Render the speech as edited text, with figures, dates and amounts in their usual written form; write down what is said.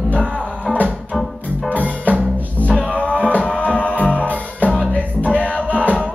Все, что ты сделал.